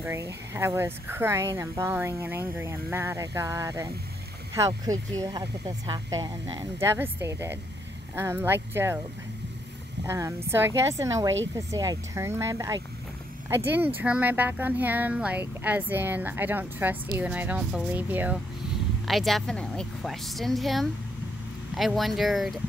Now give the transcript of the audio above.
I was crying and bawling and angry and mad at God, and how could you, how could this happen, and devastated, like Job. So I guess in a way you could say I turned my back. I didn't turn my back on him, like as in I don't trust you and I don't believe you. I definitely questioned him. I wondered